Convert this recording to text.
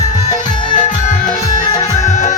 (no speech)